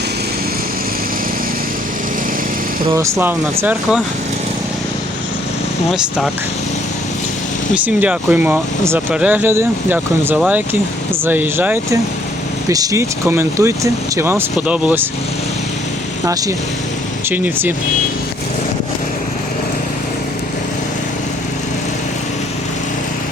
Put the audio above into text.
Православна церква. Ось так. Усім дякуємо за перегляди, дякуємо за лайки. Заїжджайте, пишіть, коментуйте, чи вам сподобалось наші Чернівці.